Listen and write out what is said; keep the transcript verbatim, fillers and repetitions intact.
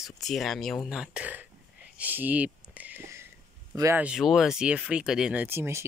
Subțirea mieunat. Și vrea jos, e frică de înălțime și